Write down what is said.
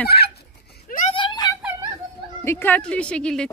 Dikkatli bir şekilde.